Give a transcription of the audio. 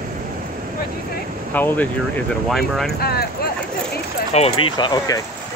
What'd you say? How old is your, is it a Weimaraner? Well, it's a Vizsla. Oh, a Vizsla, okay.